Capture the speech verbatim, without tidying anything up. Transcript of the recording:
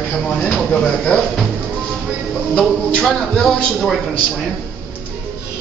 Come on in, we'll go back up. They'll, we'll try not, they'll actually, the door ain't gonna slam.